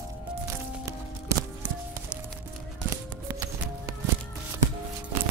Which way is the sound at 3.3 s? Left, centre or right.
Right.